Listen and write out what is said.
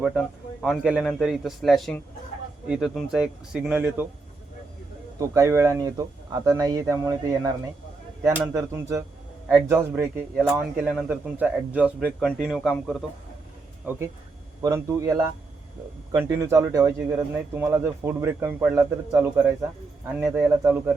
Button on केल्यानंतर इथं slashing, इथं तुमचा एक सिग्नल येतो, तो काही वेळाने येतो, आता नाही आहे त्यामुळे ते येणार नाही. त्यानंतर तुमचं ॲडजॉस्ट ब्रेक आहे, याला ऑन केल्यानंतर तुमचा exhaust brake continue काम करतो. ओके, परंतु याला कंटिन्यू चालू ठेवायची गरज नाही. तुम्हाला जर फूट ब्रेक कमी पडला तर चालू करायचा, अन्यथा याला चालू कर.